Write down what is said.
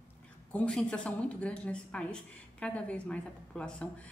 Conscientização muito grande nesse país, cada vez mais a população.